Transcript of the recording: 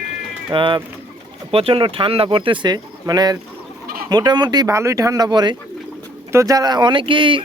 প্রচণ্ড ঠান্ডা পড়তেছে, মানে মোটামুটি ভালোই ঠান্ডা পড়ে। তো যারা অনেকেই